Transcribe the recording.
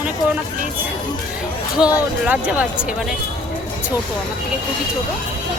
মনে করো না প্লিজ, ও লজ্জা পাচ্ছে, মানে ছোটো, আমার থেকে খুবই ছোটো।